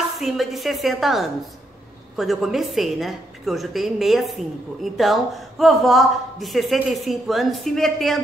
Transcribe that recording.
Acima de 60 anos. Quando eu comecei, né? Porque hoje eu tenho 65. Então, vovó de 65 anos se metendo.